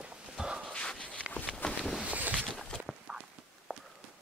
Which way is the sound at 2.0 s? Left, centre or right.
Right.